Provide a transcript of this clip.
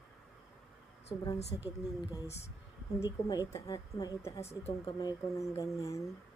Sobrang sakit niyan, guys. Hindi ko maitaas itong kamay ko ng ganyan.